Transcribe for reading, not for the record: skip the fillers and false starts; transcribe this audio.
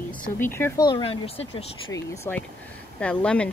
So be careful around your citrus trees, like that lemon.